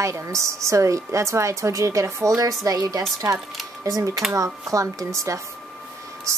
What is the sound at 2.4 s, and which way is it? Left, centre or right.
Speech, right.